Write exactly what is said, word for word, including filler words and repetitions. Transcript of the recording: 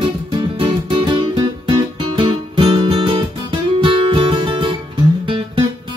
(no speech)